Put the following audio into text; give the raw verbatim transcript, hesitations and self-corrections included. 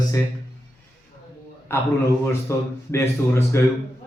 છે. આપણું નવું વર્ષ તો બેસતું વર્ષ ગયું.